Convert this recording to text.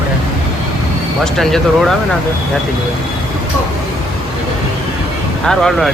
Bus stand જતો road આવે ને આગળ, ત્યાંથી જવાય. સારું, હાલો.